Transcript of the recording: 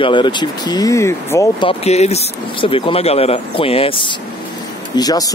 Galera, eu tive que voltar, porque eles... Você vê, quando a galera conhece e já